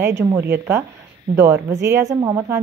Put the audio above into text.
जमहूरियत का दौर। वज़ीर आज़म मोहम्मद खान।